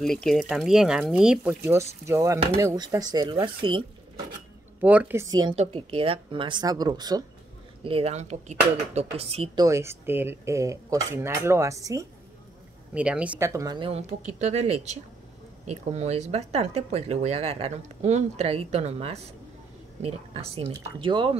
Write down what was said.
Le quede también. A mí, pues a mí me gusta hacerlo así porque siento que queda más sabroso. Le da un poquito de toquecito cocinarlo así. Mira, me está tomarme un poquito de leche y como es bastante, pues le voy a agarrar un traguito nomás. Mire, así, mire. Yo